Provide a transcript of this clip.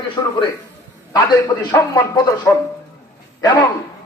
শুরু করে তাদের প্রতি সম্মান প্রদর্শন এবং।